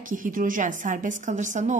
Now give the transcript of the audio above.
Ki hidrojen serbest kalırsa ne